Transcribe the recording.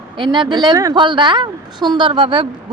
এনে দিলে ফলটা সুন্দরভাবে।